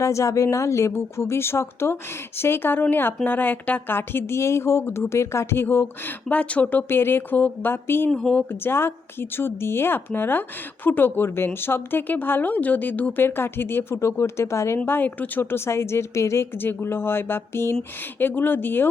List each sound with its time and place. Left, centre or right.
0.0 s a woman's voice: left
8.1 s speech: centre
8.6 s speech: left
14.8 s a woman's voice: left